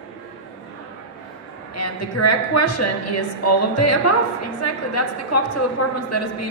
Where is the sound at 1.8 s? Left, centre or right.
Left.